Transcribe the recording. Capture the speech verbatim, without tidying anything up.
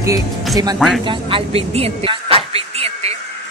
Que se mantengan al pendiente, al pendiente.